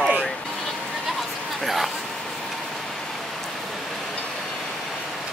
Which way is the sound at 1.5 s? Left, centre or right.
Centre.